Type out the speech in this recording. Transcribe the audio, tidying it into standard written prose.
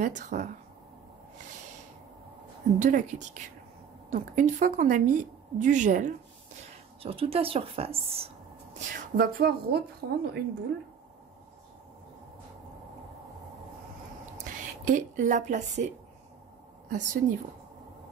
De la cuticule. Donc une fois qu'on a mis du gel sur toute la surface, on va pouvoir reprendre une boule et la placer à ce niveau.